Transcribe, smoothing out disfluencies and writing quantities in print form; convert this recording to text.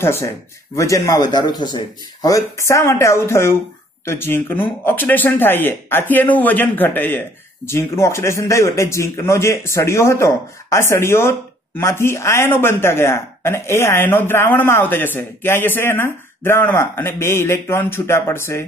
થશે, વજનમાં વધારો થશે. હવે શા માટે આવું થયું? તો ઝીંકનું ઓક્સિડેશન થાય છે, આથી એનું વજન ઘટે છે. ઝીંકનું ઓક્સિડેશન થયું એટલે ઝીંકનો જે સળિયો હતો, આ સળિયોમાંથી આયનો બનતા ગયા અને એ આયનો દ્રાવણમાં આવતા જશે. ક્યાં જશે? એના દ્રાવણમાં, અને બે ઇલેક્ટ્રોન છૂટા પડશે.